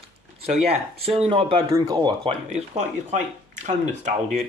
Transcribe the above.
So yeah, certainly not a bad drink at all. It's quite kind of nostalgic.